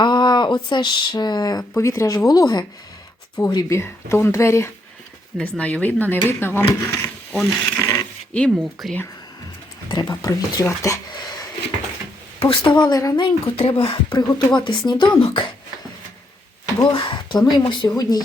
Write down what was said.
А оце ж повітря ж вологе в погрібі, то он двері, не знаю, видно, не видно вам, он і мокрі. Треба провітрювати. Повставали раненько, треба приготувати сніданок, бо плануємо сьогодні.